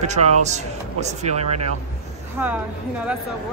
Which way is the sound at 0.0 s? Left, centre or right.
Centre.